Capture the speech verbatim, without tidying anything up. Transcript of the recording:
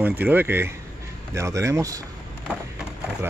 noventa y nueve, que ya lo tenemos. Otra.